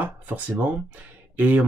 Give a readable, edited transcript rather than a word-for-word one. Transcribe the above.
forcément. Et